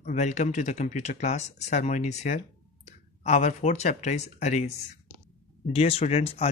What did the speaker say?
Welcome to the computer class. Sir Moin is here. Our fourth chapter is arrays. Dear students, आज